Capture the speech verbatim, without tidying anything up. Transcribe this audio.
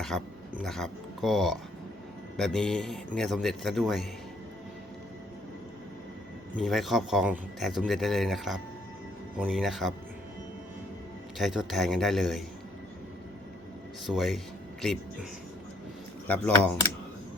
นะครับนะครับ ก็ แบบนี้เนี่ยสมเด็จซะด้วย มีไว้ครอบครองแทนสมเด็จได้เลยนะครับ ตรงนี้นะครับ ใช้ทดแทนกันได้เลย สวยกริบ รับรอง